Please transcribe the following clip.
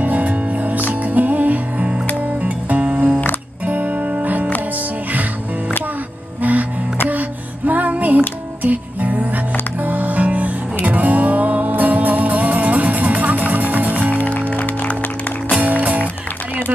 よろしくね。私畑中まみっていうのよ。ありがとう。